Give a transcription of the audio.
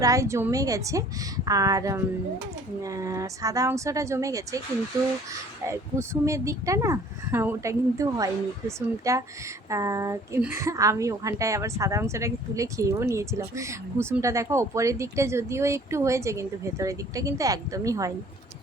প্রায় জমে গেছে, আর সাদা অংশটা জমে গেছে, কিন্তু কুসুমের দিকটা না ওটা কিন্তু হয়নি। কুসুমটা আমি ওখানটায় আবার সাদা অংশটাকে তুলে খেয়েও নিয়েছিলাম। কুসুমটা দেখো ওপরের দিকটা যদিও একটু হয়েছে, কিন্তু ভেতরের দিকটা কিন্তু একদমই হয়নি।